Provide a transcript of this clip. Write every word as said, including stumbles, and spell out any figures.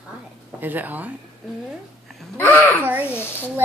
Hot. Is it hot? Mm-hmm. Ah!